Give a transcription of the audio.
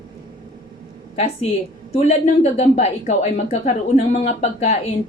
Kasi tulad ng gagamba, ikaw ay magkakaroon ng mga pagkain.